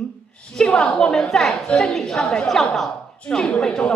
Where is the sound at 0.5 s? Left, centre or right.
Centre.